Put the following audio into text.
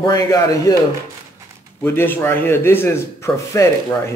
Bring out in here with this right here. This is prophetic right here.